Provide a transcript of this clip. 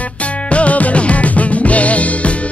Love and happiness.